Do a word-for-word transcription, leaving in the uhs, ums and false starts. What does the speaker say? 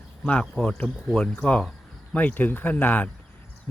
มากพอสมควรก็ไม่ถึงขนาด